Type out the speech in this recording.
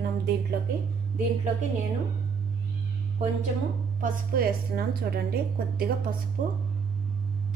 దీంట్లోకి నేను కొంచెము పసుపు వేస్తున్నాను చూడండి, కొద్దిగా పసుపు.